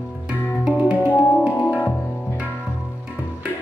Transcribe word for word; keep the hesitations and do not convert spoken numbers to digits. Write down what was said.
(no speech)